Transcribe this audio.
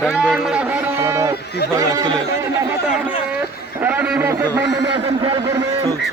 খেলাটা কীভাবে আসলে চলছে।